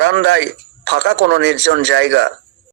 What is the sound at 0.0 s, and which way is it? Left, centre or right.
Speech, right.